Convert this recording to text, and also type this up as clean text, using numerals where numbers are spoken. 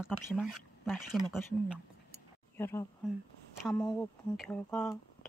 아깝지만 맛있게 먹겠습니다. 여러분, 다 먹어본 결과.